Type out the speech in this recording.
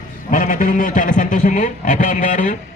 మన మధ్య చాలా సంతోషము. అబ్రామ్ గారు.